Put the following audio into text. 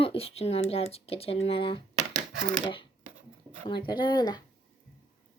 Üstünden birazcık geçelim Eren. Bence. Bana göre öyle.